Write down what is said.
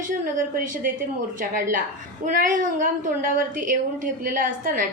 नगर परिषद येथे मोर्चा काढला. उन्हाळी हंगाम तोंडावरती येऊन ठेपलेला असताना.